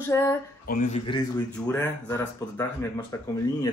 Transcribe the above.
One wygryzły dziurę zaraz pod dachem, jak masz taką linię.